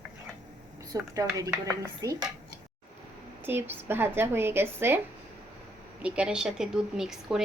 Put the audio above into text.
স্যুপটাও ready করে নিছি। Chips ভাজা হয়ে গেছে। লিকারের সাথে দুধ মিক্স করে।